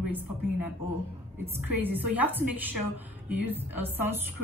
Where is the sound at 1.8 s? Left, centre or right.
Centre.